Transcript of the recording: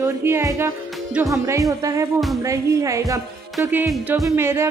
ही आएगा, जो हमरा ही होता है वो हमरा ही आएगा, क्योंकि जो भी मेरा।